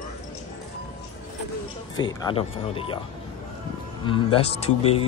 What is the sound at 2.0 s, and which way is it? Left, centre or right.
Speech, centre.